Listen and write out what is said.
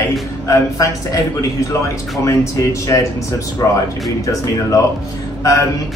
Thanks to everybody who's liked, commented, shared and subscribed. It really does mean a lot.